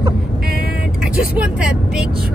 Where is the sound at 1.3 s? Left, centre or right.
Centre.